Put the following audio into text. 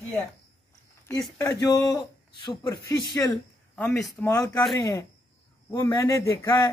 है। इसका जो सुपरफिशियल हम इस्तेमाल कर रहे हैं वो मैंने देखा है।